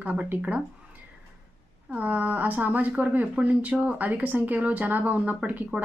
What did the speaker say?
కాబట్టి ఇక్కడ ఆ సామాజిక వర్గం ఎప్పటి నుంచో అధిక సంఖ్యలో జనాభా ఉన్నప్పటికీ కూడా.